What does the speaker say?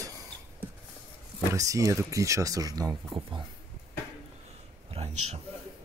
В России я такие часто журналы покупал. Раньше.